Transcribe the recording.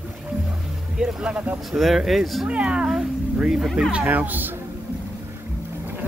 So there it is, Riva Beach House.